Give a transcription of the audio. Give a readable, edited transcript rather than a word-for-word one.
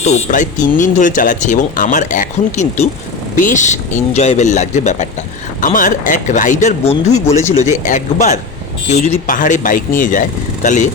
তো প্রায় 3 দিন ধরে চালাচ্ছি এবং আমার এখন কিন্তু বেশ এনজয়েবল লাগছে ব্যাপারটা। আমার এক রাইডার বন্ধুই বলেছিল যে একবার কেউ যদি পাহাড়ে বাইক নিয়ে যায় তাহলে